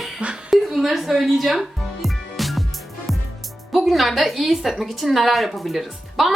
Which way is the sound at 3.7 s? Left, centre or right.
Centre.